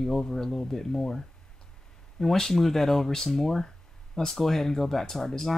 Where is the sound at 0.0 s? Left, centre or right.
Centre.